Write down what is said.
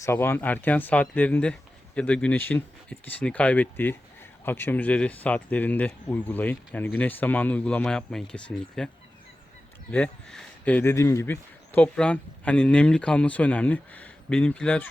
Sabahın erken saatlerinde ya da güneşin etkisini kaybettiği akşam üzeri saatlerinde uygulayın. Yani güneş zamanı uygulama yapmayın kesinlikle. Ve dediğim gibi toprağın hani nemli kalması önemli. Benimkiler